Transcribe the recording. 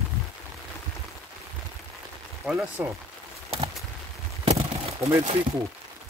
Olha só como ele ficou.